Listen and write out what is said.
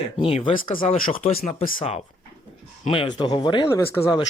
Ні, ви сказали, що хтось написав. Ми ось договорили, ви сказали,